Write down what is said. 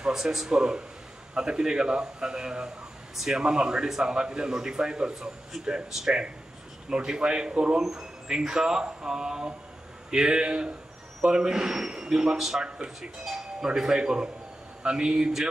Process करून आतां कितें केलां, सीएमान ऑलरेडी सांगलां कितें नोटिफाय करचो स्टँड, नोटिफाय करून तांकां हे परमीट दिवपाक स्टार्ट करची नोटिफाय करून. आनी जे.